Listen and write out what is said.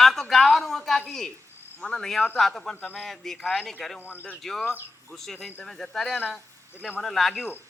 આ તો ગાવાનું હે કાકી, મને નહીં આવડતું આ તો, પણ તમે દેખાયા નહીં ઘરે, હું અંદર જ્યો, ગુસ્સે થઈને તમે જતા રહ્યા ને, એટલે મને લાગ્યું.